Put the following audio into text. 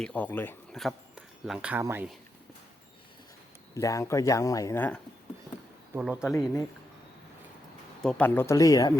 กออกเลยนะครับ หลังคาใหม่ ยางก็ยางใหม่นะฮะ ตัวโรตารี่นี่ ตัวปั่นโรตารี่นะ